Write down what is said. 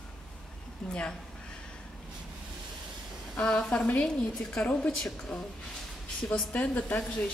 дня. А оформление этих коробочек, всего стенда также.